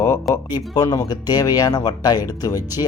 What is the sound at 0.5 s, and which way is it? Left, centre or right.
Speech, left.